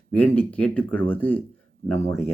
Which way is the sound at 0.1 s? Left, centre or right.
Centre.